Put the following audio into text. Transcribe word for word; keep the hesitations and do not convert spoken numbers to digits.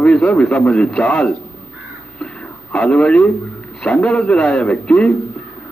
Officer വിസമ്മതിച്ചാൽ അതുവഴി സങ്കടത്തിലായ വ്യക്തി.